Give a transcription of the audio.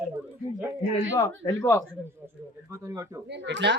వెళ్ళిపో వెళ్ళిపో, వెళ్ళిపోతుంది కొట్టు. ఎట్లా?